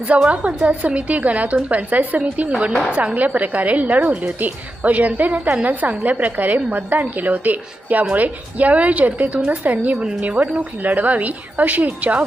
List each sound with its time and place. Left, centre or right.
0.1 s a woman's voice: right